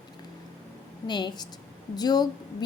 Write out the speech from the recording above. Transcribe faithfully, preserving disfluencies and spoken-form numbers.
Next, যোগ।